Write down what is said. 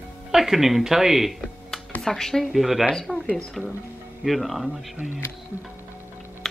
I couldn't even tell you. It's actually the other day. What's wrong with you? Hold on. You had an eyelash on you.